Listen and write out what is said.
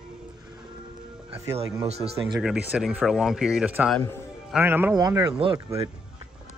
I feel like most of those things are going to be sitting for a long period of time. All right, I'm going to wander and look, but